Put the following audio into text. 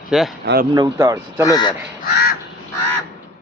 છે, અમને ઉતાવળ છે. ચલો ત્યારે.